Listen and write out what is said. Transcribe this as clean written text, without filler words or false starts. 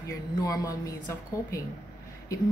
Your normal means of coping. It